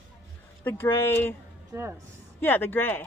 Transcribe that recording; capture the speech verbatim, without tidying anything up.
The gray. This. Yeah, the gray.